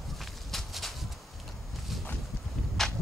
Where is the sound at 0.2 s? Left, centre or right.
Centre.